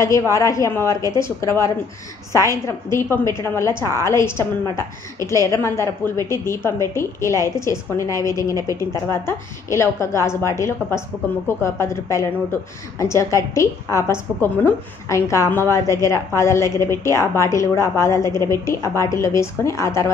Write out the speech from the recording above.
అలాగే వారాహి అమ్మవారికి అయితే శుక్రవారం సాయంత్రం దీపం పెట్టడం వల్ల చాలా ఇష్టం అనమాట. ఇట్లా ఎర్రమందార పూలు పెట్టి దీపం పెట్టి ఇలా అయితే చేసుకొని నైవేద్యం గిన్నె పెట్టిన తర్వాత ఇలా ఒక గాజు బాటిల్, ఒక పసుపు కొమ్ముకు ఒక 10 రూపాయల నోటు మంచిగా కట్టి ఆ పసుపు కొమ్మును ఇంకా అమ్మవారి దగ్గర పాదాల దగ్గర పెట్టి ఆ బాటిల్ కూడా ఆ పాదాల దగ్గర పెట్టి ఆ బాటిల్లో వేసుకొని ఆ తర్వాత.